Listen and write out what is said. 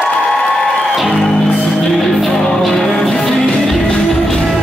It's a beautiful.